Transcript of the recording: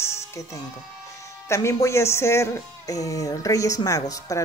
Que tengo. También voy a hacer Reyes Magos. Para